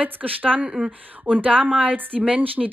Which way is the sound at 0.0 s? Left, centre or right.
Right.